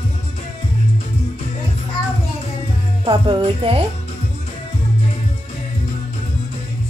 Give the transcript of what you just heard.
Papa Ute.